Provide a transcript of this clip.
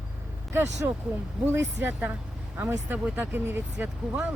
Ка що, кум, були свята, а ми з тобою так і не відсвяткували.